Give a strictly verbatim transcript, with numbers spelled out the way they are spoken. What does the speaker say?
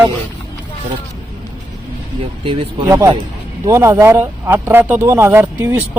परत एक तेवीस पर्यंत या पहा, दोन हजार अठरा तर दोन हजार तेवीस.